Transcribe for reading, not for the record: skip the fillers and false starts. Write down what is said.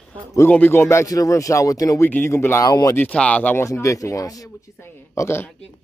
We're gonna be going back to the rim shop within a week, and you're gonna be like, I don't want these tires. I want some Dixie ones. I hear what you're saying. Okay.